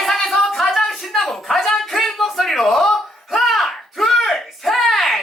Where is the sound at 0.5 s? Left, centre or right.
Centre.